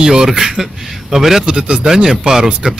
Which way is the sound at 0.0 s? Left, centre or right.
Centre.